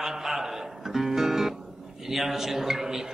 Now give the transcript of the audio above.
Al Padre. Teniamoci ancora uniti.